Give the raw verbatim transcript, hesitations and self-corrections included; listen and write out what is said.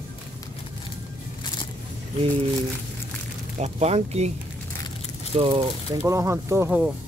Y las panqui. So, tengo los antojos.